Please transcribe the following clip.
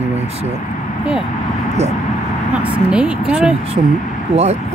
Anyway, so yeah. Yeah. That's neat, Gary. Some light.